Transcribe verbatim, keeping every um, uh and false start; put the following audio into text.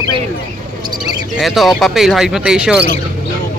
Ito, Opa Pale, high mutation.